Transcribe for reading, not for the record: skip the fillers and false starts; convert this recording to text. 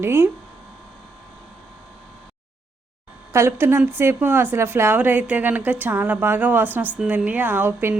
కలుపుతున్నంతసేపు అసలు ఫ్లేవర్ అయితే కనుక చాలా బాగా వాసన వస్తుందండి. ఆవు పిండి.